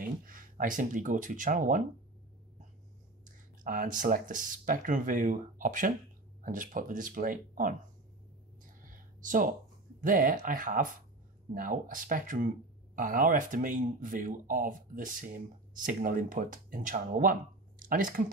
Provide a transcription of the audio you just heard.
I simply go to channel 1 and select the SpectrumView option and just put the display on. So there I have now a spectrum, an RF domain view of the same signal input in channel 1. And it's